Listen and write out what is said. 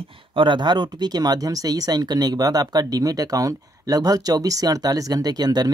और आधार OTP के माध्यम से ई साइन करने के बाद आपका डीमैट अकाउंट लगभग 24 से 48 घंटे के अंदर में।